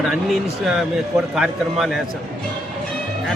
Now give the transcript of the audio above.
అన్ని కూడా కార్యక్రమాలు వేస్తాం.